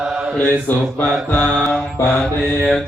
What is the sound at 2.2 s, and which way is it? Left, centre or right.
Mantra, centre.